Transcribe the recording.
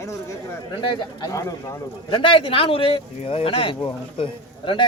2400. அண்ணே.